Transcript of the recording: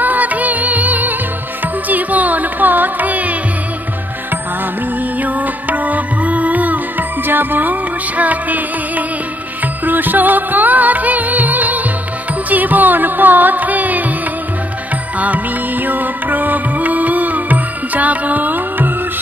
জীবন পথে আমিও প্রভু যাব সাথে, ক্রুশ কাঁধে জীবন পথে আমিও প্রভু যাব।